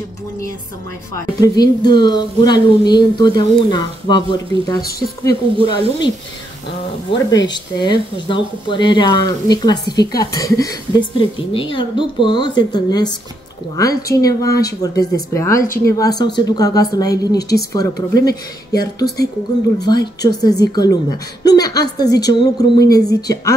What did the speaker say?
Bun e să mai faci. Privind gura lumii, întotdeauna va vorbi, dar știți cum e cu gura lumii? Vorbește, își dau cu părerea neclasificată despre tine, iar după se întâlnesc cu altcineva și vorbesc despre altcineva sau se duc acasă la ei liniștiți, fără probleme, iar tu stai cu gândul, vai, ce o să zică lumea. Lumea astăzi zice un lucru, mâine zice